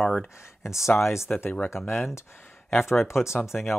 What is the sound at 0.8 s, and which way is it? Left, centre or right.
Speech, left.